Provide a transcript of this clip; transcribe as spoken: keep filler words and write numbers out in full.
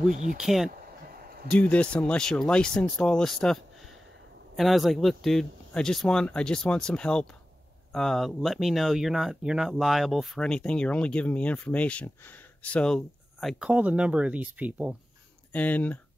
We, you can't do this unless you're licensed, all this stuff. And I was like, look, dude, I just want, I just want some help. Uh, let me know. You're not, you're not liable for anything. You're only giving me information. So I called a number of these people, and